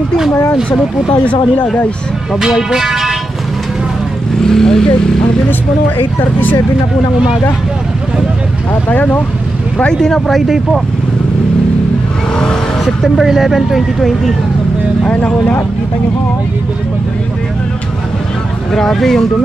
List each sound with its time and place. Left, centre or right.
2.7 s speech: centre
4.4 s speech: centre
8.8 s speech: left
9.9 s speech: centre
13.0 s speech: centre
15.0 s speech: left
18.7 s speech: centre